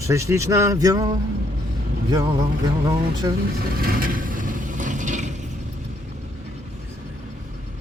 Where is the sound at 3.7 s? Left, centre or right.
Right.